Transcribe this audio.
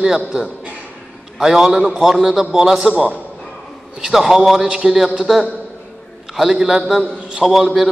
Kelyapti. Ayolini qornida bolasi bor. Ikkita havorij kelyapti-da, haligilardan savol berib.